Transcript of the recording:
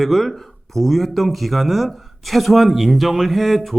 을 보유했던 기간은 최소한 인정을 해줘.